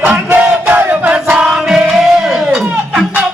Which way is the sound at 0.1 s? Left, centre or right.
Right.